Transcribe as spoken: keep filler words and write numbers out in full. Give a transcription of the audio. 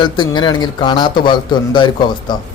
സ്ഥലത്ത് ഇങ്ങനെയാണെങ്കിൽ കാണാത്ത ഭാഗത്ത് എന്തായിരിക്കും അവസ്ഥ?